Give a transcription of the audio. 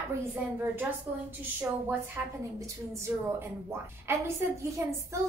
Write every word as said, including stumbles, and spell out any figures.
Reason, we're just going to show what's happening between zero and one. And we said you can still